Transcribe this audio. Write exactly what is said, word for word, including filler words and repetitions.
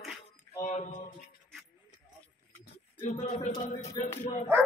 और इस तरह से संदिग्ध व्यक्ति पर।